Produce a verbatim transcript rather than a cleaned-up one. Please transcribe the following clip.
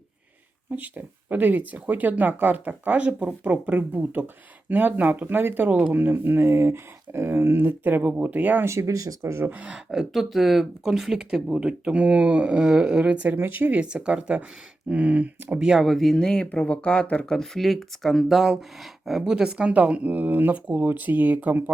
Бачите, подивіться, хоч одна карта каже про, про прибуток, не одна, тут навіть тарологом не, не, е, не треба бути. Я вам ще більше скажу, е, тут е, конфлікти будуть, тому е, рицарь мечів є, це карта м, об'ява війни, провокатор, конфлікт, скандал. Е, Буде скандал е, навколо цієї кампанії.